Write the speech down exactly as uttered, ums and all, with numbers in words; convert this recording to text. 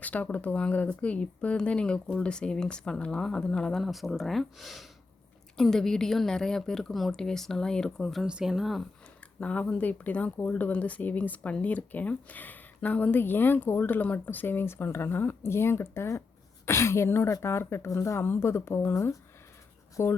Extra கொடுத்து வாங்குறதுக்கு இப்போ இருந்தே நீங்கள் கோல்டு சேவிங்ஸ் பண்ணலாம். அதனால தான் நான் சொல்கிறேன். இந்த வீடியோ நிறையா பேருக்கு மோட்டிவேஷ்னலாக இருக்கும் ஃப்ரெண்ட்ஸ். ஏன்னா நான் வந்து இப்படி தான் கோல்டு வந்து சேவிங்ஸ் பண்ணியிருக்கேன். நான் வந்து ஏன் கோல்டில் மட்டும் சேவிங்ஸ் பண்ணுறேன்னா, என்கிட்ட என்னோடய டார்கெட் வந்து ஐம்பது பவுனு கோல்டு.